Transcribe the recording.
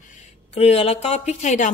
เกลือแล้วก็พริกไทยดำ